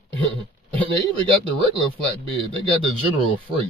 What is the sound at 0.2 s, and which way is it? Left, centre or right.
Speech, right.